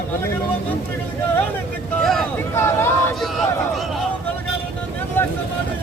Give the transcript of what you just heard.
ಮಲಗಿರುವ ಮಂತ್ರಿಗಳಿಗೆ ಹೇಳಿ ಧಿಕ್ಕಾರ. ನಾವು ಬೆಳೆಗಾರರನ್ನ ನಿರ್ಲಕ್ಷ್ಯ ಮಾಡಿ.